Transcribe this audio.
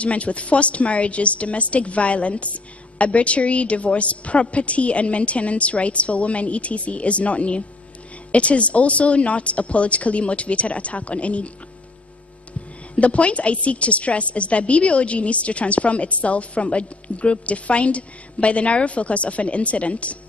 With forced marriages, domestic violence, arbitrary divorce, property and maintenance rights for women, etc., is not new. It is also not a politically motivated attack on any. The point I seek to stress is that BBOG needs to transform itself from a group defined by the narrow focus of an incident.